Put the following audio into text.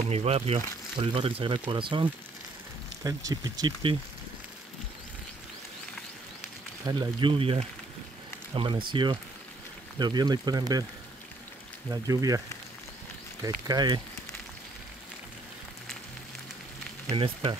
Mi barrio, por el barrio del Sagrado Corazón. Está el chipi chipi. Está la lluvia. Amaneció lloviendo y pueden ver la lluvia que cae en esta.